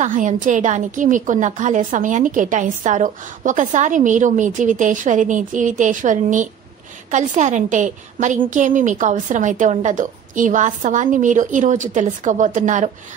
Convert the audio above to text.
సహాయం చేయడానికి మీకున్న ఖాళీ సమయాన్ని కేటాయిస్తారు. ఒకసారి మీరు మీ జీవితేశ్వరిని కలిశారంటే మరి ఇంకేమీ మీకు అవసరమైతే ఉండదు. ఈ వాస్తవాన్ని మీరు ఈరోజు తెలుసుకోబోతున్నారు.